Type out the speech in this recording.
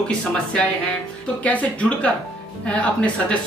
की समस्याएं हैं, तो कैसे जुड़कर अपने सदस्य।